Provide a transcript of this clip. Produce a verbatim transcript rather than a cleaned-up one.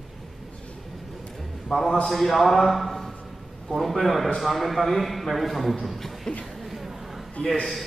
Vamos a seguir ahora con un premio que personalmente a mí me gusta mucho. Y es